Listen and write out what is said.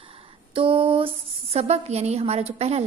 तो सबक यानी हमारा जो पहला।